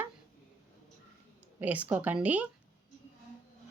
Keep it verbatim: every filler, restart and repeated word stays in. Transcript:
వేసుకోకండి.